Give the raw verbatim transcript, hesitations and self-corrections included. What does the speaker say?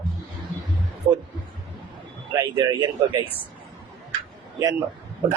Food rider. Yan to guys. Yan. Mag